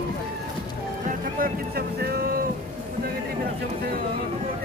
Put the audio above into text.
자, 타코야키 드셔보세요. 포장해드립니다. 드셔보세요.